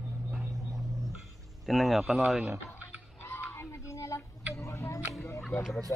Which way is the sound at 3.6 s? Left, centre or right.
Left.